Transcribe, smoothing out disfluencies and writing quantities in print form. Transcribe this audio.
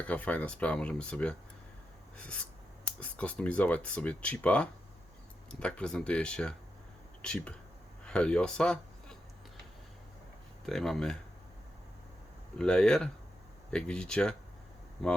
Taka fajna sprawa, możemy sobie skustomizować sobie chipa. Tak prezentuje się chip Heliosa. Tutaj mamy layer. Jak widzicie, ma